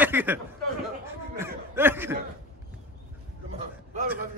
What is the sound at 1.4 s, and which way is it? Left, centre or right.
Chuckle, centre.